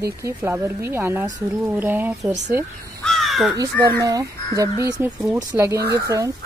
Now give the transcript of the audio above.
देखिए फ्लावर भी आना शुरू हो रहे हैं फिर से। तो इस बार मैं जब भी इसमें फ्रूट्स लगेंगे फ्रेंड्स।